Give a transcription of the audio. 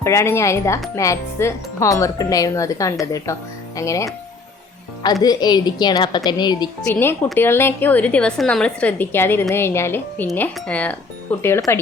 അപ്പോഴാണ് ഞാനിതാ maths homework ഉണ്ടായിരുന്നു, അത് കണ്ടത് കേട്ടോ. അങ്ങനെ അത് എഴുതിക്കുകയാണ്, അപ്പം തന്നെ എഴുതി. പിന്നെ കുട്ടികളിനെയൊക്കെ ഒരു ദിവസം നമ്മൾ ശ്രദ്ധിക്കാതിരുന്ന് കഴിഞ്ഞാൽ പിന്നെ കുട്ടികൾ.